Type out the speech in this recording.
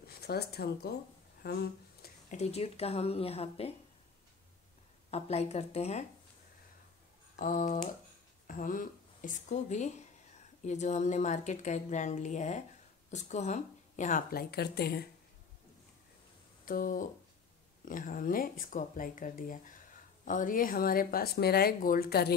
First हम attitude का हम यहाँ पे अप्लाई करते हैं और हम इसको भी, ये जो हमने मार्केट का एक ब्रांड लिया है उसको हम यहाँ अप्लाई करते हैं। तो यहाँ हमने इसको अप्लाई कर दिया और ये हमारे पास मेरा एक गोल्ड का रिंग।